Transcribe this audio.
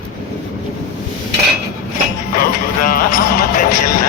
అవురా అమ్మక చెల్ల.